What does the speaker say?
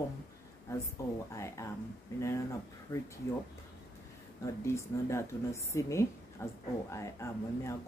Come as how I am. Mi nuh pretty up, no this, no that. Unu see mi as how I am. When mi a